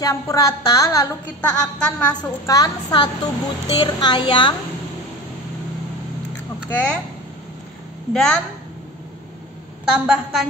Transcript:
Campur rata, lalu kita akan masukkan 1 butir ayam. Oke. Dan tambahkan